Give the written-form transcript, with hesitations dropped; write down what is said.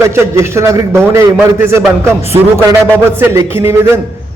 ज्येष्ठ नागरिक भवन या इमारतीचे बांधकाम सुरू करण्याबाबतचे लेखी निवेदन.